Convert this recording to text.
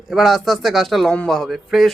এবার আস্তে আস্তে গাছটা লম্বা হবে, ফ্রেশ।